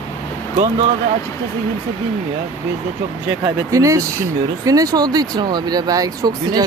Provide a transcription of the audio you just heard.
Gondolada açıkçası kimse bilmiyor. Biz de çok bir şey kaybettiğimizi düşünmüyoruz. Güneş olduğu için olabilir belki. Çok sıcak.